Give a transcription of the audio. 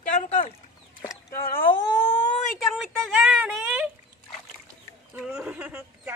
ចូលមកកូនចូលអូយចង់លិចទឹកអានេះ។